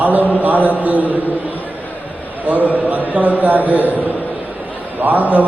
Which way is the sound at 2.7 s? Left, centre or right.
Right.